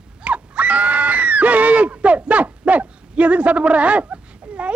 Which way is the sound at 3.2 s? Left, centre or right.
Right.